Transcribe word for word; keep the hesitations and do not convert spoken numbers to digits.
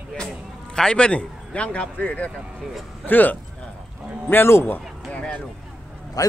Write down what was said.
ขายไปนี่ ยังครับซื้อเด้อครับซื้อ ชื่อแม่ลูกวะ แม่ลูก ขาย